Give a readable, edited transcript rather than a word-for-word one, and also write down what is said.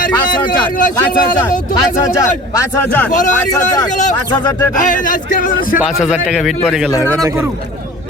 5000, 5000, 5000, 5000, 5000, 5000 টাকা। 5000 টাকা ভিট পড়ে গেল। এবার দেখেন।